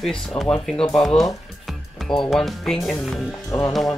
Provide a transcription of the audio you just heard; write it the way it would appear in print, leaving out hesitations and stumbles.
Twist a one finger bubble for one pink and another one.